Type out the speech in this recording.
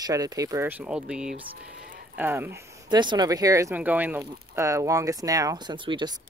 Shredded paper, some old leaves. This one over here has been going the longest now since we just